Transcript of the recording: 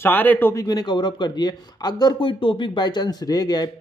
सारे टॉपिक मैंने cover up कर दिए। अगर कोई topic by chance रह गया है।